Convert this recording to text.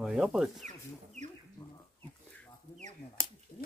Aí, ó, Paulista.